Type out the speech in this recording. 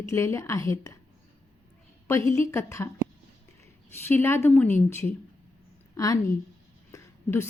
सांगितलेल्या आहेत. पहिली कथा शिलाद मुनींची आणि दुसरी.